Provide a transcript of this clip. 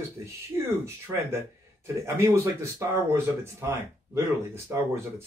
Just a huge trend that today, I mean, it was like the Star Wars of its time, literally the Star Wars of its